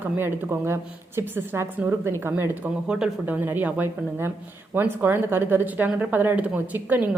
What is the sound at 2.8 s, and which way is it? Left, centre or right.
A woman's voice, centre.